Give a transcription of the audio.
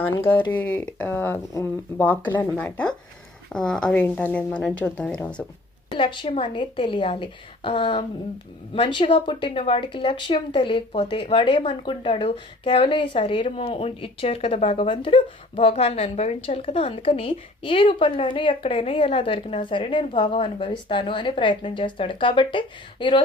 నాన్నగారి వాక్కులు అనమాట. అవేంటనేది మనం చూద్దాం ఈరోజు. లక్ష్యం అనేది తెలియాలి. మనిషిగా పుట్టిన వాడికి లక్ష్యం తెలియకపోతే వాడేమనుకుంటాడు, కేవలం ఈ శరీరము ఇచ్చారు కదా భగవంతుడు, భోగాలను అనుభవించాలి కదా, అందుకని ఏ రూపంలోనైనా ఎక్కడైనా ఎలా దొరికినా సరే నేను భోగం అనుభవిస్తాను అనే ప్రయత్నం చేస్తాడు. కాబట్టి ఈరోజు.